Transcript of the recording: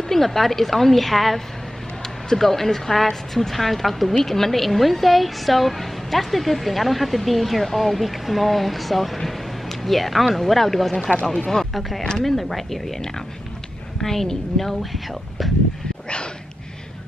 The thing about it is I only have to go in this class 2 times out the week, Monday and Wednesday. So that's the good thing. I don't have to be in here all week long. So yeah, I don't know what I would do if I was in class all week long. Okay, I'm in the right area now. I ain't need no help. Bro.